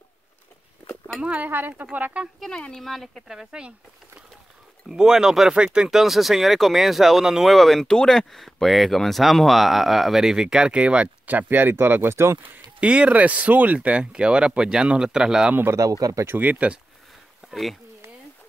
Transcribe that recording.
Vamos a dejar esto por acá, que no hay animales que atravesen. Bueno, perfecto. Entonces, señores, comienza una nueva aventura. Pues comenzamos a verificar que iba a chapear y toda la cuestión. Y resulta que ahora pues ya nos trasladamos, ¿verdad? A buscar pechuguitas. Ahí.